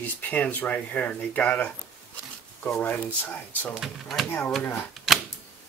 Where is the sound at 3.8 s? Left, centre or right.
Centre.